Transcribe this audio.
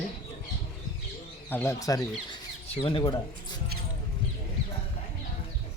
అలా ఒకసారి శివుని కూడా.